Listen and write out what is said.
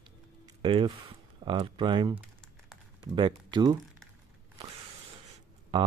F R prime back to.